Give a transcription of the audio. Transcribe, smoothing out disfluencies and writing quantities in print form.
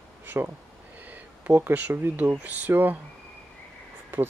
Що? Поки що відео все. В